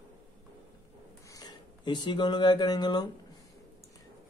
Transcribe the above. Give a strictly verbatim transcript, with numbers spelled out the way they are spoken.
इसी को हम लोग क्या करेंगे लोग?